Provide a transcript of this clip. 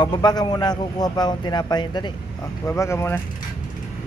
O, baba ka muna, kukuha pa akong tinapay. Dali. O, baba ka muna.